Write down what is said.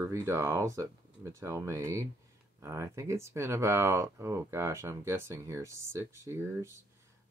Curvy dolls that Mattel made. I think it's been about, oh gosh, I'm guessing here, 6 years.